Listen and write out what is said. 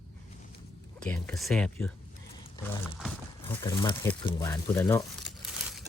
แกงก็แซ่บอยู่ แต่ว่าเฮาก็มักเห็ดผึ้งหวานพุ้นละเนาะ